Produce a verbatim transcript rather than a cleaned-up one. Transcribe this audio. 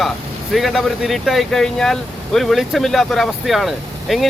ശ്രീകണ്ഠപുരത്ത് ഇരുട്ടായി കഴിഞ്ഞാൽ ഒരു വെളിച്ചമില്ലാത്തൊരവസ്ഥയാണ്. എങ്ങനെ?